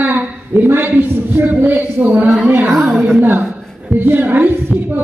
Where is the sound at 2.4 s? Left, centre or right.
Right.